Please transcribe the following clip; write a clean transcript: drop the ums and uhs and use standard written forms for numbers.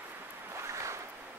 (no speech)